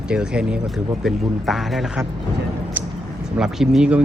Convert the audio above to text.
เจอแค่นี้ก็ถือว่าเป็นบุญตาแล้วละครับ สำหรับคลิปนี้ก็